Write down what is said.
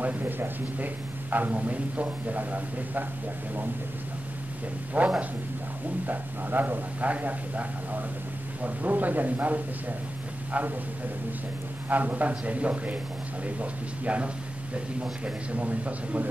Muerte se asiste al momento de la grandeza de aquel hombre que está muerto, que en toda su vida junta no ha dado la talla que da a la hora de morir. Por bruto y animal que sea el hombre, algo sucede muy serio, algo tan serio que, como sabéis los cristianos, decimos que en ese momento se puede.